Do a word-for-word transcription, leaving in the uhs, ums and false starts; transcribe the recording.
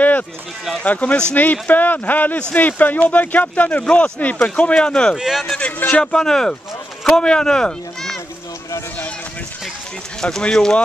Här kommer Snipen! Härligt Snipen! Jobba ikapp där nu! Bra Snipen! Kom igen nu! Kämpa nu! Kom igen nu! Här kommer Johan.